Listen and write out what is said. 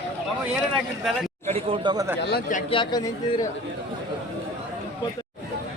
ಎಲ್ಲ ಚಕ್ಕಿ ಹಾಕ ನಿಂತಿದ್ರಿ.